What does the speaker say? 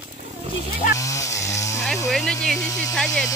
Ai huế nó chỉ xí thái về.